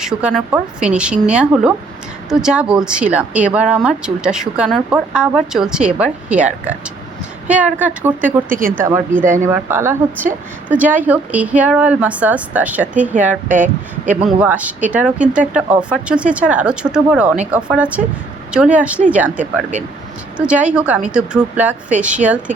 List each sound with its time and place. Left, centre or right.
0.0 s a woman's voice: centre
8.4 s speech: right
8.8 s a woman's voice: centre
9.2 s speech: right
9.5 s a woman's voice: centre
13.5 s speech: right
14.3 s speech: centre